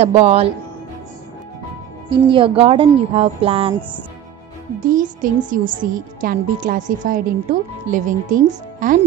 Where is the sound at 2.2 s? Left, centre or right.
Centre.